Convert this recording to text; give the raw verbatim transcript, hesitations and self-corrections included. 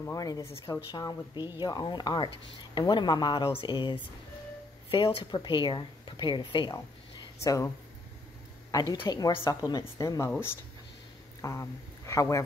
Good morning, this is Coach Sean with Be Your Own Art. And one of my mottos is fail to prepare, prepare to fail. So I do take more supplements than most. Um, however,